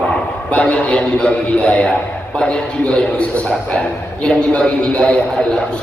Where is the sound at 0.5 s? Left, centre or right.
Centre.